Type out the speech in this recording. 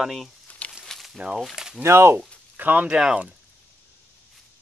Bunny. No. No! Calm down.